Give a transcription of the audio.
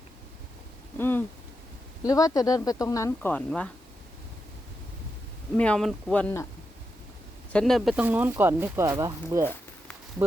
หรือว่าจะเดินไปตรงนั้นก่อนวะ แมวมันกวนอะ ฉันเดินไปตรงโน้นก่อนดีกว่าวะเบื่อ